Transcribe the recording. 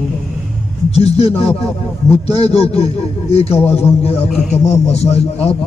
جس دن آپ متحد ہو کے ایک آواز ہوں گے، آپ کے تمام مسائل آپ۔